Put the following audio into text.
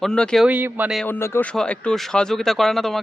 অন্য কেউই মানে অন্য কেউ একটু সহযোগিতা করে না তোমাকে?